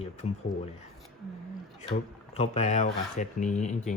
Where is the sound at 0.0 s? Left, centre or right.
Left.